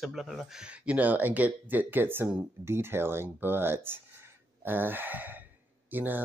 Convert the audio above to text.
Blah, blah, blah, you know, and get some detailing, but you know.